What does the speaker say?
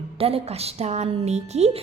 బిడ్డల కష్టానికి.